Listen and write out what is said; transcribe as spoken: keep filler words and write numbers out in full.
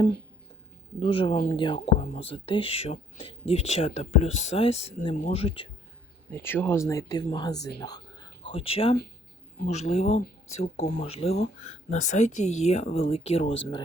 Дуже вам дякуємо за те, що дівчата плюс сайз не можуть нічого знайти в магазинах. Хоча, можливо, цілком можливо, на сайті є великі розміри.